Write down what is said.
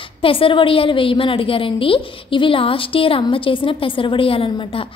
పెసరవడియాలు వేయమని అడిగారండి. ఇవి లాస్ట్ ఇయర్ అమ్మ చేసిన పెసరవడియాలు అనమాట.